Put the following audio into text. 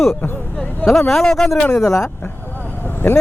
இதெல்லாம் மேலே உட்காந்துருக்கானுங்க. இதெல்லாம் என்ன?